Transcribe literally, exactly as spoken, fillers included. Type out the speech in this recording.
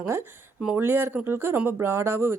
நம்ம ஒல்லியாக இருக்கிறவங்களுக்கு ரொம்ப ப்ராடாகவும்.